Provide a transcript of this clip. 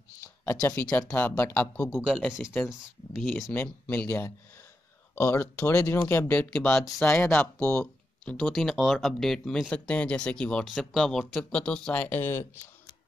अच्छा फीचर था, बट आपको गूगल असिस्टेंस भी इसमें मिल गया है। और थोड़े दिनों के अपडेट के बाद शायद आपको 2-3 और अपडेट मिल सकते हैं, जैसे कि व्हाट्सएप का तो।